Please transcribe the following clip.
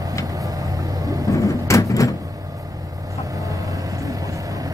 (no speech)